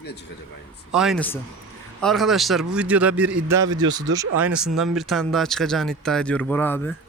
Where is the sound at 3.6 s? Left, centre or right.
Right.